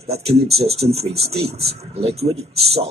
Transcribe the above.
That can exist in three states: liquid, solid.